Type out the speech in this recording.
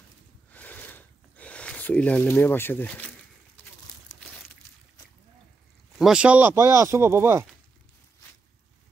Su ilerlemeye başladı. Maşallah bayağı su var baba.